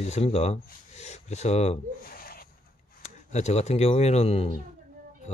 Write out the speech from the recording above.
있습니다. 그래서 저 같은 경우에는.